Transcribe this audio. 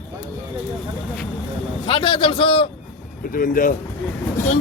350. 55.